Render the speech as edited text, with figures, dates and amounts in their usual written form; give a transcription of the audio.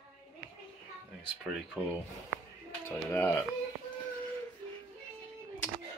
I think it's pretty cool. I'll tell you that.